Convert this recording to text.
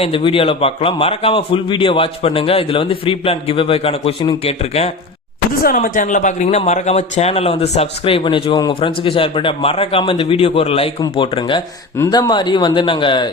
இந்த வீடியோவில் பார்க்கலாம். மறக்காம full video watch பண்ணுங்க. இதுல வந்து free plant give அவேக்கான கொஸ்டினும் கேட்டிருக்கேன். புதுசாக நம்ம சேனலை பார்க்குறீங்கன்னா மறக்காம சேனலை வந்து சப்ஸ்கிரைப் பண்ணி வச்சுக்கோங்க. உங்க ஃப்ரெண்ட்ஸுக்கு ஷேர் பண்ணிட்டு மறக்காம இந்த வீடியோக்கு ஒரு லைக்கும் போட்டுருங்க. இந்த மாதிரி வந்து நாங்கள்